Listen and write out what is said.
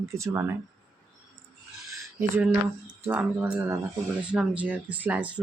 কিছু বানাই। এই জন্য তো আমি তোমাদের দাদাকে বলেছিলাম যে আর কি স্লাইস।